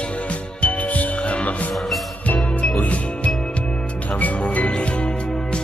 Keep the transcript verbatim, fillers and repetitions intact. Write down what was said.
Tu seras ma femme, oui, dans mon lit.